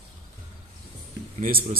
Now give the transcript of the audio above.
Nesse